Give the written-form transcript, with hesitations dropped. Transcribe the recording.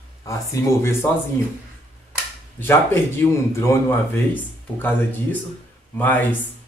A se mover sozinho. Já perdi um drone uma vez por causa disso, mas